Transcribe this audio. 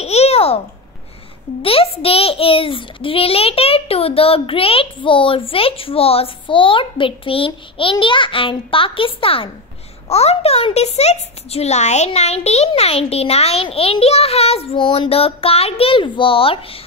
Year. This day is related to the Great War which was fought between India and Pakistan. On 26th July 1999, India has won the Kargil War.